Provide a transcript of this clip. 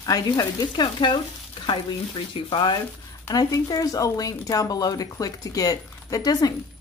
I do have a discount code, Kyleen325, and I think there's a link down below to click to get that doesn't